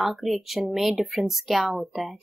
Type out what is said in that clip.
Reaction में difference क्या होता है।